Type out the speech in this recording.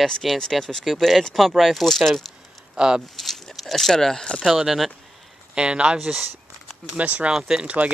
S stands for scoop, but it's a pump rifle. It's got a pellet in it, and I was just messing around with it until I